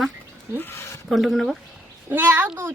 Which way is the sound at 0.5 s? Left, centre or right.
Left.